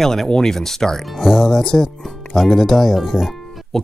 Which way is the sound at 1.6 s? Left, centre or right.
Centre.